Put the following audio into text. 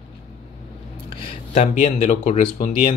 También de lo correspondiente.